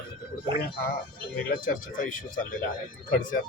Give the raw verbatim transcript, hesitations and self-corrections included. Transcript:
कुठेतरी हा वेगळ्या चर्चेचा इश्यू चाललेला आहे. खडसे.